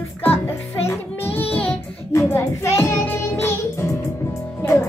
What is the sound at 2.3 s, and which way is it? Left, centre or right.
Music, left.